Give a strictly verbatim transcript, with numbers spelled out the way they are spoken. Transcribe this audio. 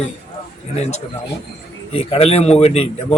నిర్ణయించుకున్నాము. ఈ కడలి మూవీని డెమో.